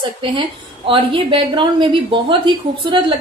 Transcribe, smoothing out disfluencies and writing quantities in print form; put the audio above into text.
सकते हैं। और ये बैकग्राउंड में भी बहुत ही खूबसूरत।